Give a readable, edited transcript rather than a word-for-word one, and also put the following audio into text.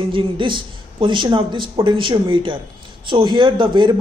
Changing this position of this potentiometer. So here the variable